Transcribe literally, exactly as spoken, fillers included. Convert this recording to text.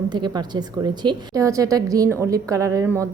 থেকে পারচেস করেছি। এটা হচ্ছে একটা গ্রিন অলিভ কালারের মধ্যে।